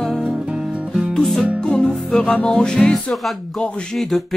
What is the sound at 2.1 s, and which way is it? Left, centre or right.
Music, centre.